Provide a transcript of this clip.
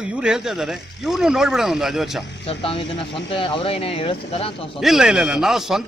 ಇವ್ರು ಹೇಳ್ತಾ ಇದ್ದಾರೆ, ಇವ್ರನ್ನು ನೋಡ್ಬಿಡೋಣ ಒಂದು 5 ವರ್ಷ. ಸರ್, ತಾವು ಇದನ್ನ ಸ್ವಂತ ಅವರ ಏನೇ ಹೇಳಿಸ್ತಿದಾರ ಅಥವಾ? ಇಲ್ಲ ಇಲ್ಲ ಇಲ್ಲ, ನಾವು ಸ್ವಂತ.